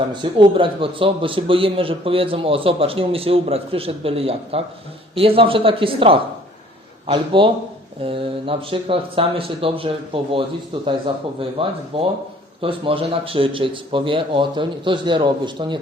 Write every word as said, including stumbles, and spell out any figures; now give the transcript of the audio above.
Chcemy się ubrać, bo co? Bo się boimy, że powiedzą, o zobacz, nie umie się ubrać, przyszedł byle jak, tak? I jest zawsze taki strach. Albo y, na przykład chcemy się dobrze powodzić, tutaj zachowywać, bo ktoś może nakrzyczeć, powie, o to, to źle robisz, to nie.